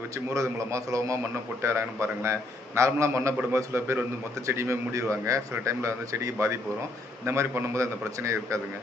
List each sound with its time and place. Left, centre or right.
0.3 s a man's voice: right
1.6 s a man's voice: right